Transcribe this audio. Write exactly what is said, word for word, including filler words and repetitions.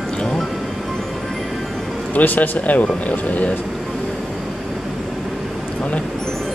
Joo. Tulisi se se euro, niin jos ei jees. No niin.